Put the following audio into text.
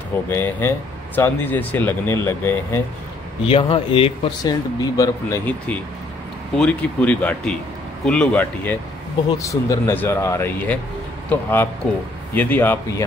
हो गए हैं, चांदी जैसे लगने लग गए हैं। यहाँ 1% भी बर्फ नहीं थी, पूरी की पूरी घाटी कुल्लू घाटी है, बहुत सुंदर नज़र आ रही है। तो आपको यदि आप यहाँ।